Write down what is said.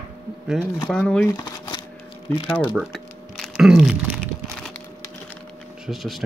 And finally, the power brick. Just a